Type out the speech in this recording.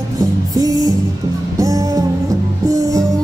Feet down below.